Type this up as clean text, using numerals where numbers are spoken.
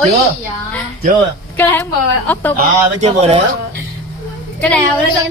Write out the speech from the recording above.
Chưa. Chưa. Cái tháng 10 October. À, mới chưa 10 điểm. Cái nào?